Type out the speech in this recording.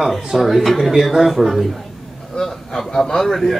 Oh, sorry, you're going to be a grandfather. I'm already.